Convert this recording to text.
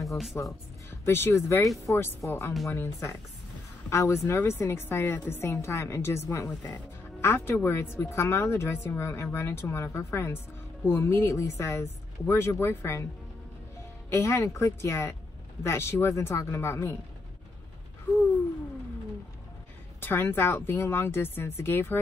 Go slow. But she was very forceful on wanting sex. I was nervous and excited at the same time and just went with it. Afterwards, we come out of the dressing room and run into one of her friends, who immediately says, "Where's your boyfriend?" It hadn't clicked yet that she wasn't talking about me. Whew. Turns out being long distance gave her